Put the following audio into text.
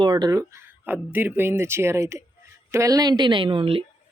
Border అద్దిరిపోయింది చీర అయితే. 1299 only.